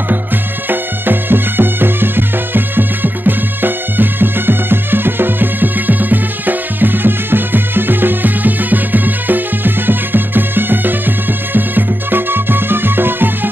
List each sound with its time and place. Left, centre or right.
0.7 s music: right